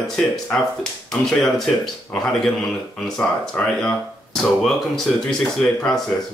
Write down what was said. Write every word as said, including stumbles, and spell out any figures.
Tips after. I'm gonna show y'all the tips on how to get them on the, on the sides. All right, y'all. So welcome to the three sixty day process.